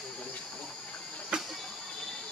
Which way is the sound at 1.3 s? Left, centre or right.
Centre.